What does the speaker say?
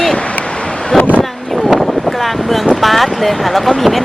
เรากำลังอยู่กลางเมืองปาร์ตเลยค่ะ แล้วก็มีแม่